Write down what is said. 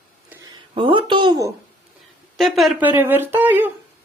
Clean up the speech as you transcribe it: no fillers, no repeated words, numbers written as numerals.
Готово. Тепер перевертаю.